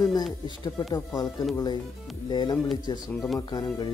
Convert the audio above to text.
നിന്ന് ഇഷ്ടപ്പെട്ട ഫാൽക്കണുകളെ ലേലം വിളിച്ച് സ്വന്തമാക്കാനും കഴിയും.